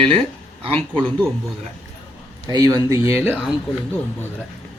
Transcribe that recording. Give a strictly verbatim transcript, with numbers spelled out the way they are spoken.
ஏழு, ஆம்கோல் வந்து ஒம்போதரை. கை வந்து ஏழு, ஆம்கோல் வந்து ஒம்போதரை.